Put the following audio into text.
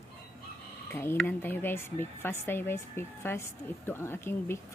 Kainan tayo, guys. Breakfast tayo, guys. Breakfast. Ito ang aking breakfast.